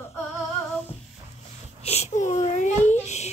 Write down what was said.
Oh. Sorry.